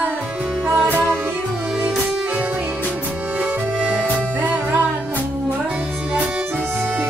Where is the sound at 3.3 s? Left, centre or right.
Right.